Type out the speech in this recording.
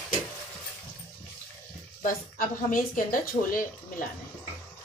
बस अब हमें इसके अंदर छोले मिलाने हैं।